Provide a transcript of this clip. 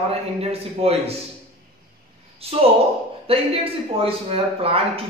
Indian sepoys. So the Indian sepoys were planned to